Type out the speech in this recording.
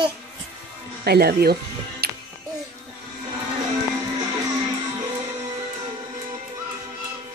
I love you.